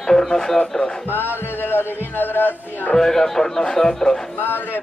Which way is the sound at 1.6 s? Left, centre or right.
Left.